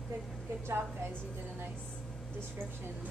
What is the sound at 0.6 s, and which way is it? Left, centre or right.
Speech, right.